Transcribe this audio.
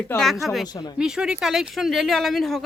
দেখাবে। সমস্যা নাই। মিশরি কালেকশন, রেলওয়ে আলামিন।